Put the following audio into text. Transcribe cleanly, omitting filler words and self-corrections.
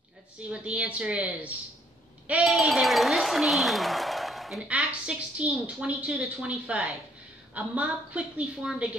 Let's see what the answer is. Hey, they were listening. In Acts 16:22-25, a mob quickly formed against